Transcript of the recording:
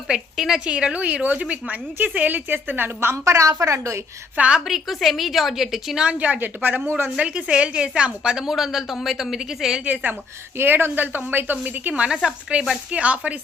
పెట్టిన చీరలు ఈ రోజు మీకు మంచి సేల్ ఇచ్చేస్తున్నాను. Bumper offer అండోయ్. Fabric semi georgette, chinon georgette 1300కి sale చేసాము, 1399కి సేల్ చేసాము. 799కి మన సబ్స్క్రైబర్స్కి ఆఫర్.